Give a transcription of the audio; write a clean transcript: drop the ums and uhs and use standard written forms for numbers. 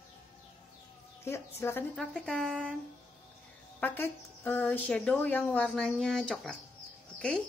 Yuk, silakan dipraktekkan. Pakai shadow yang warnanya coklat. Oke?